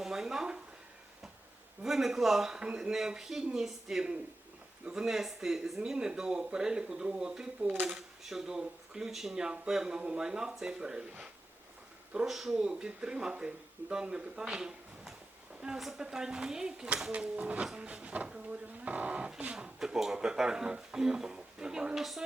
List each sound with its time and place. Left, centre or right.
0.0 s a sound: centre
1.8 s speech: centre
12.2 s speech: centre